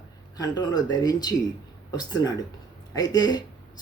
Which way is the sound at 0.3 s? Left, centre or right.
Centre.